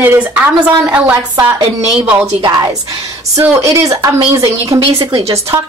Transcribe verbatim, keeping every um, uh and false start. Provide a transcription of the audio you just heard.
It is Amazon Alexa enabled, you guys. So it is amazing. You can basically just talk